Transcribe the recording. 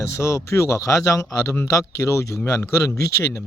View가 가장 아름답기로 유명한 그런 위치에 있는.